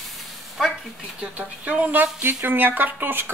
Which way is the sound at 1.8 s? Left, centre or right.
Right.